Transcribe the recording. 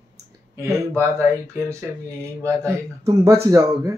यही बात आई, फिर से भी यही बात आई ना। तुम बच जाओगे।